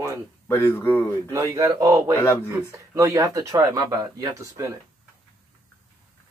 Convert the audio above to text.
One. But it's good. No, you gotta. Oh, wait. I love this. No, you have to try it. My bad. You have to spin it.